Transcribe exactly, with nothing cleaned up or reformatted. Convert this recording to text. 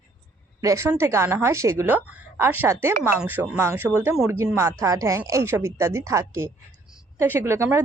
Ration থেকে আনা হয় সেগুলো, আর সাথে মাংস। মাংস বলতে মুরগির মাথা, ঠ্যাং এইসব ইত্যাদি থাকে। তো সেগুলোকে আমরা।